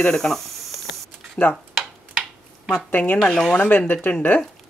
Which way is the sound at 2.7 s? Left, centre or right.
Left.